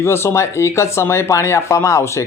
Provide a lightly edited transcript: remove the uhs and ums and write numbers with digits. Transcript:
દિવસોમાં એક જ સમયે પાણી આપવામાં આવશે.